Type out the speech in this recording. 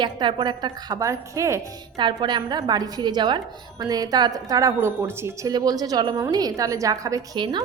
একটার পর একটা খাবার খেয়ে তারপরে আমরা বাড়ি ফিরে যাওয়ার মানে তাড়াহুড়ো করছি। ছেলে বলছে চলো মামুনি তাহলে যা খাবে খেয়ে নাও।